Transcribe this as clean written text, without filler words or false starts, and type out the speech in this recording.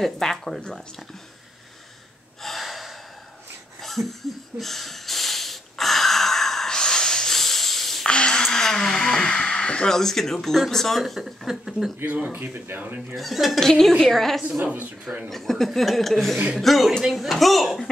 It backwards last time. Do I at least get an Oompa Loompa song? You guys want to keep it down in here? Can you hear us? Some of us are trying to work. Who? What do you think? Who?